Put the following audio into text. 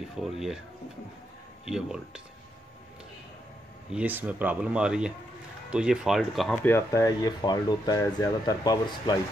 4 ये वोल्टेज, ये इसमें प्रॉब्लम आ रही है। तो ये फॉल्ट कहाँ पे आता है? ये फॉल्ट होता है ज़्यादातर पावर सप्लाई।